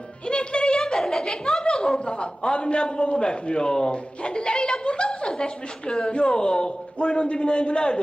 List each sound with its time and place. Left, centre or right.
0.3 s music: left
0.9 s chuckle: centre
1.6 s a woman's voice: left